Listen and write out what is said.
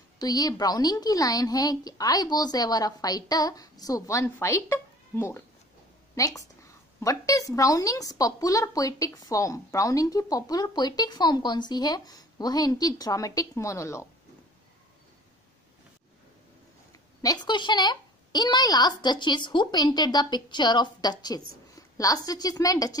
तो ये ब्राउनिंग की लाइन है कि I was ever a fighter so one fight more. Next, what is Browning's popular poetic form? Browning की popular poetic form कौन सी है? वो है इनकी dramatic monologue. Next question है, in My Last Duchess who painted the picture of Duchess? Last Duchess में duchess